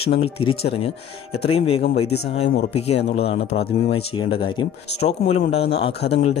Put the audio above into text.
ലക്ഷണങ്ങൾ തിരിച്ചറിഞ്ഞ് എത്രയും വേഗം വൈദ്യസഹായം ഉറപ്പിക്കുക എന്നുള്ളതാണ് പ്രാഥമികമായി ചെയ്യേണ്ട കാര്യം. സ്ട്രോക്ക് മൂലമുണ്ടാകുന്ന ആഘാതങ്ങളുടെ